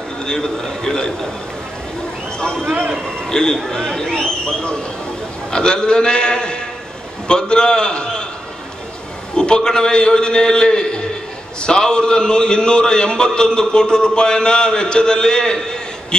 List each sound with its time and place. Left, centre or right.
0.3 s a man's voice: centre
3.3 s a man's voice: centre
9.3 s a man's voice: left